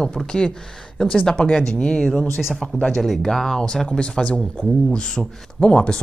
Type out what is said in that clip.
Porque eu não sei se dá para ganhar dinheiro, eu não sei se a faculdade é legal, será que eu começo a fazer um curso? Vamos lá, pessoal.